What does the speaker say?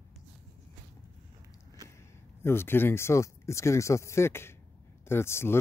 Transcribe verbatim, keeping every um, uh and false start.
It was getting so, it's getting so thick that it's literally